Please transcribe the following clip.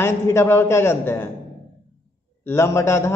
Sine theta बराबर क्या जानते हैं, लंब बटा आधार।